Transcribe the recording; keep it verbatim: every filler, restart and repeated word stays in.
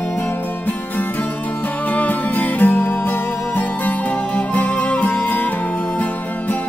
(no speech)